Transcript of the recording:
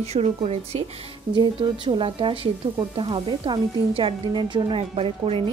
শুরু করেছি। যেহেতু ছোলাটা সিদ্ধ করতে হবে, তো আমি 3-4 দিনের জন্য একবারে করে নিই।